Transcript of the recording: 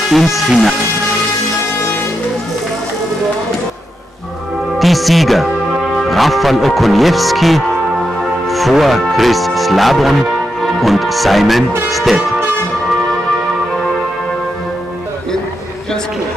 Ins Finale. Die Sieger Rafał Okoniewski vor Chris Slabon und Simon Stead.